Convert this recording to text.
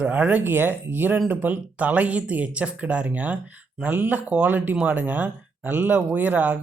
அழகிய 2 பல் தலையீத்து HF கிடாரிங்க. நல்ல குவாலிட்டி மாடுங்க. நல்ல உயர.